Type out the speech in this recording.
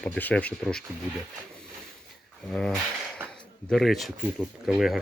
Подешевше трошки буде. До речі, тут от колега.